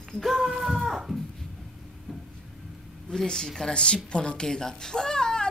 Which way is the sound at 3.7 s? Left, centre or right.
Left.